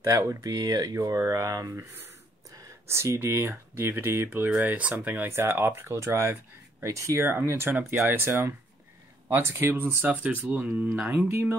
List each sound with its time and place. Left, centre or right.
0.0 s speech: right
0.9 s speech: right
1.8 s speech: right
10.0 s speech: centre